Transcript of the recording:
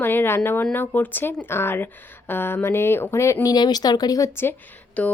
মানে রান্নাবান্নাও করছে, আর মানে ওখানে নিরামিষ তরকারি হচ্ছে। তো।